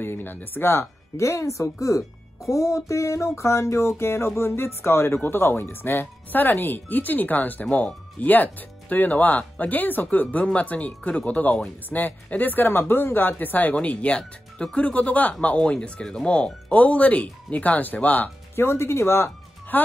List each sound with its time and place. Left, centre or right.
0.0 s speech: left
1.1 s speech: left
10.2 s speech: centre
13.7 s speech: centre
18.6 s speech: left
19.7 s speech: left